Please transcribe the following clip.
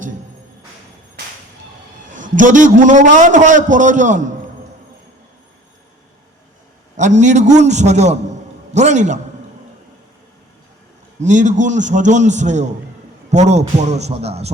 যদি গুণবান হয় পরজন আর নির্গুণ স্বজন, ধরে নিলাম নির্গুণ স্বজন শ্রেয় পর পর সদা।